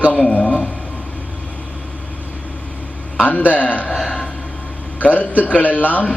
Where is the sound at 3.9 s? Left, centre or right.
Centre.